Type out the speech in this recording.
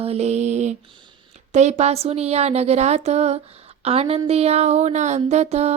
तैपासून या नगरात आनंदी आहो नांदत.